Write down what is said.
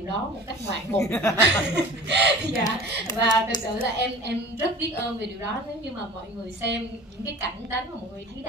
Đó một cách ngoạn mục. Dạ, và thực sự là em rất biết ơn về điều đó. Nếu như mà mọi người xem những cái cảnh đánh mà mọi người thấy.